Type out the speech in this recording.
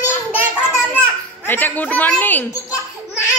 এটা good morning.